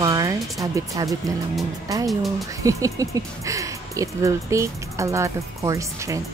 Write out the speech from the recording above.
Far, sabit-sabit na lang muna tayo. It will take a lot of core strength.